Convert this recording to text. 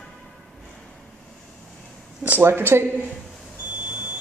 Selector tape.